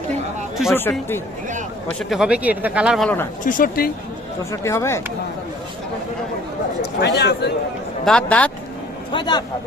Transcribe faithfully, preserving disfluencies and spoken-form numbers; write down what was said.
পঁয়ষট্টি। পঁয়ষট্টি হবে কি? এটা তো কালার ভালো না। চৌষট্টি। চৌষট্টি হবে। দাঁত দাঁত? ছয় দাঁত।